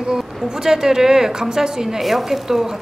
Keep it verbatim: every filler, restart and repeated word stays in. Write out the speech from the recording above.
그리고 오브제들을 감쌀 수 있는 에어캡도.